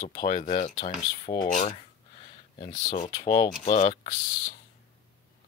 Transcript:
Multiply that times 4, and so 12 bucks.